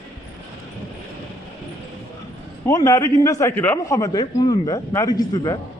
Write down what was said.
U nariginda sakra, Muhammad aka, unda, narigisida.